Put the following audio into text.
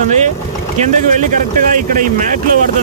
కిందకి వెళ్ళి కరెక్ట్గా ఇక్కడ ఈ మ్యాట్లో పడుతుంది.